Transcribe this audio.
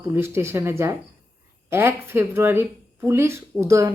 Police স্টেশনে যায়। 1 ফেব্রুয়ারি police Udayan.